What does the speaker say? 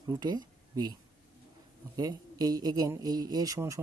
Root a b. Okay, এই again এই এ সমান সমান।